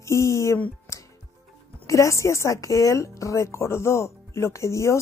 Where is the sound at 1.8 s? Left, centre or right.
Left.